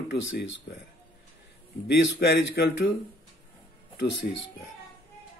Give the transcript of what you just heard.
2c square, b square is equal to 2c square.